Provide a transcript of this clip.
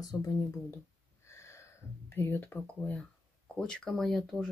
Особо не буду. Период покоя. Кочка моя тоже.